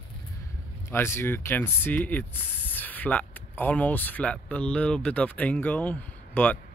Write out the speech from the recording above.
As you can see, it's flat, almost flat, a little bit of angle, but